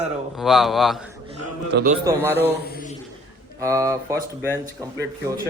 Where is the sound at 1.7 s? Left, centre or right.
Right.